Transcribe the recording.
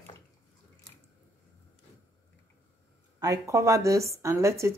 I cover this and let it